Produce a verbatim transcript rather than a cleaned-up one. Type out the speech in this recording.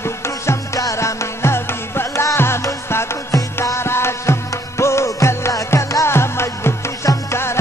شم چارا مینوی بلا نستا کوچی تارا شم او کلا کلا مجبور شم چارا.